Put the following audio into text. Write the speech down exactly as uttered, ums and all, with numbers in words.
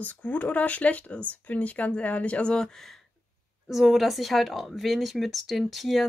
Es gut oder schlecht ist, bin ich ganz ehrlich. Also so, dass ich halt auch wenig mit den Tieren.